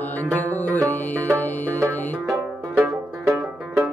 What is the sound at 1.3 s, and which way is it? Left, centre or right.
Music, right.